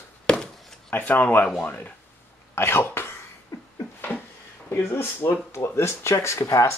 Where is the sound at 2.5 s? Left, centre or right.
Left.